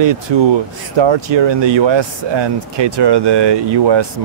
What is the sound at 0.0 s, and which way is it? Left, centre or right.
Speech, right.